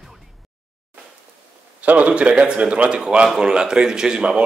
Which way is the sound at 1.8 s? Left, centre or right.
Right.